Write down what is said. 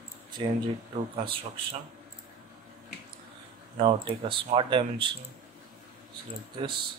Change it to construction. Now take a smart dimension, select this.